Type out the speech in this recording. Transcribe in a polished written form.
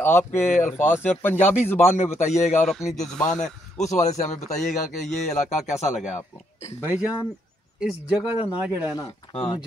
आपके अल्फाज से और पंजाबी ज़ुबान में बताइएगा और अपनी जो ज़ुबान है उस हवाले से हमें बताइएगा कि ये इलाका कैसा लगा है आपको। भाईजान, इस जगह का नाम जड़ा है ना,